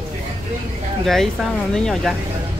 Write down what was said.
Ya ahí están los niños ya.